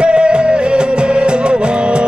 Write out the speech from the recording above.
Берегова.